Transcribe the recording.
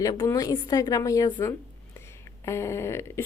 Bunu Instagram'a yazın.